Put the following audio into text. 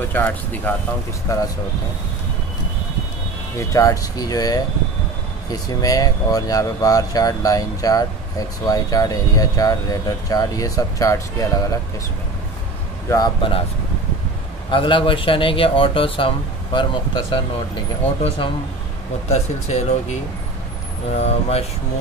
Charts दिखाता हूँ किस तरह से होते हैं। ये चार्ट्स की जो है किसी में, और यहाँ पे bar chart, line chart, XY chart, area chart, radar chart, ये सब चार्ट्स की अलग अलग किस्में जो आप बना सकते हैं। अगला क्वेश्चन है कि ऑटोसम पर मुख्तसर नोट लिखें। ऑटोसम मुत्तसिल सेलों की।